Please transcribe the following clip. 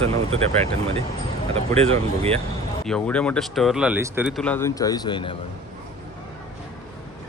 नव्हतं त्या पॅटर्नमध्ये. आता पुढे जाऊन बघूया. एवढ्या मोठ्या स्टोअरला आलीस तरी तुला अजून चॉईस होईना बघ.